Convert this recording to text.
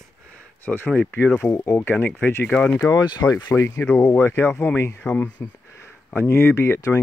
So it's going to be a beautiful organic veggie garden, guys. Hopefully it'll all work out for me. I'm a newbie at doing